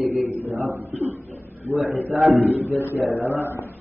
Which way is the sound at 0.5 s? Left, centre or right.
Right.